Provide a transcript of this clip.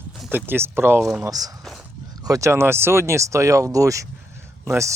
Такі справи у нас. Хоча на сьогодні стояв дощ, на